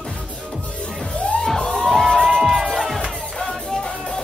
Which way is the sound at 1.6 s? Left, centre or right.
Centre.